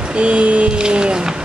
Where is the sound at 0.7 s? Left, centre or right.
Right.